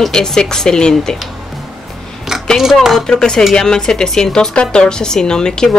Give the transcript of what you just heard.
Es excelente. Tengo otro que se llama el 714, si no me equivoco.